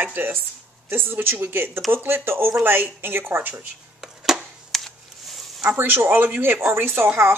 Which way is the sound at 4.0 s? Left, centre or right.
Centre.